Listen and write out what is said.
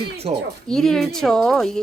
1초. 일일초. 이게.